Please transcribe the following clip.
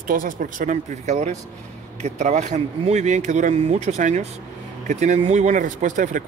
Costosas porque son amplificadores que trabajan muy bien, que duran muchos años, que tienen muy buena respuesta de frecuencia.